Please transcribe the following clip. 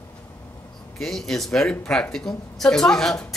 Okay, it's very practical. So